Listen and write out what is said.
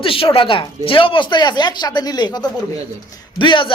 2500 টাকা। যে অবস্থায় আছে একসাথে নিলে কত পড়বে? 2000।